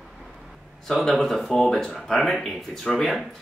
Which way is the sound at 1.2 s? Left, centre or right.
Centre.